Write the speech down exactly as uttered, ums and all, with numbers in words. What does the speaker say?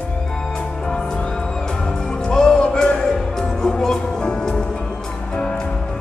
Uthobe.